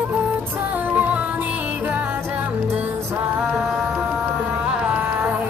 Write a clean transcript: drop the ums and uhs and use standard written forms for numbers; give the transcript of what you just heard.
불태워 네가 잠든 사이.